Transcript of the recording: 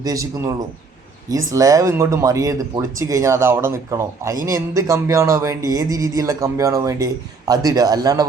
ഉദ്ദേശിക്കുന്നുള്ളൂ. ഈ സ്ലാബ് ഇങ്ങോട്ട് മറിയരുത്. പൊളിച്ച് കഴിഞ്ഞാൽ അത് അവിടെ നിൽക്കണം. അതിന് എന്ത് കമ്പിയാണോ വേണ്ടി, ഏത് രീതിയിലുള്ള കമ്പിയാണോ വേണ്ടി അതിടുക. അല്ലാണ്ട്.